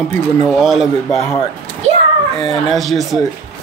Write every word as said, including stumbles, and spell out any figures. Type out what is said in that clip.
People know all of it by heart. Yeah. And that's just a.